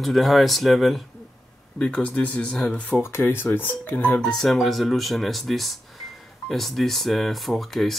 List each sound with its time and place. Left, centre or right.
0.0 s speech: centre
1.8 s speech: centre
3.0 s speech: left
4.2 s speech: centre